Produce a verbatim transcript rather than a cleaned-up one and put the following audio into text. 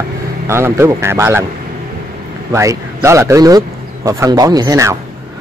Đó, Lâm tưới một ngày ba lần. Vậy đó là tưới nước và phân bón như thế nào.